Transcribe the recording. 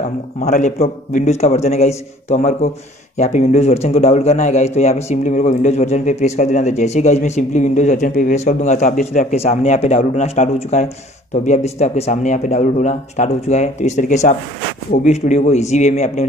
हमारा laptop Windows का version है गाइस, तो हमारे को यहाँ पे विंडोज़ वर्जन को डाउनलोड करना है गाइस। तो यहाँ पे सिंपली मेरे को विंडोज़ वर्जन पे प्रेस कर देना है। तो जैसे ही गाइस मैं simply Windows version पे प्रेस कर दूंगा तो आप देख सकते हो आपके सामने यहाँ पे डाउनलोड होना स्टार्ट हो चुका है। तो अभी आप देख सकते हो आपके सामने यहाँ पे डाउनलोड होना स्टार्ट हो चुका है। तो इस तरीके से आप OBS studio को ईजी वे में अपने।